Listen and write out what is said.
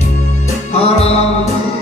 바람이.